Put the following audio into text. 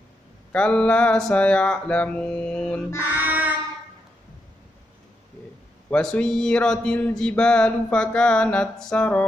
Kalla saya'lamun. 4. Wa suyyiratil jibalu fakanat.